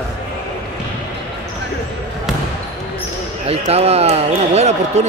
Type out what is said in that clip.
Ahí estaba una buena oportunidad.